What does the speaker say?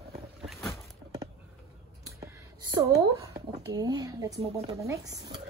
So, okay, let's move on to the next.